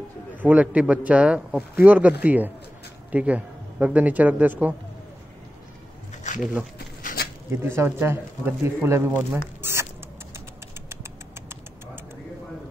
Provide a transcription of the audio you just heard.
Full active बच्चा है और प्योर गद्दी है, ठीक है। रख दे नीचे, रख दे इसको, देख लो ये तीसरा बच्चा है, गद्दी full heavy mode में।